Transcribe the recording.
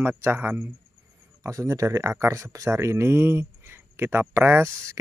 Pemecahan, maksudnya dari akar sebesar ini kita press,